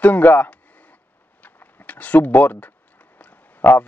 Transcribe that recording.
Stânga, sub bord, avem.